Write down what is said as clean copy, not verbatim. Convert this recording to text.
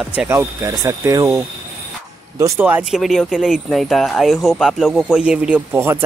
आप चेकआउट कर सकते हो। दोस्तों आज के वीडियो के लिए इतना ही था। I hope आप लोगों को ये वीडियो बहुत